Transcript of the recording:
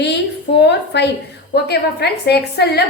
3, 4, 5. ஓகேவா ஃப்ரெண்ட்ஸ்? எக்ஸல்ல.